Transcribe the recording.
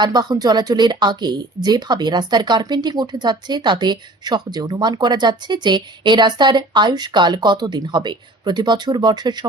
যানবাহন চলাচলের আগে যেভাবে রাস্তার কার্পেটিং উঠে যাচ্ছে, তাতে সহজে অনুমান করা যাচ্ছে যে এই রাস্তার আয়ুষ্কাল কতদিন হবে। প্রতি বছর বর্ষার।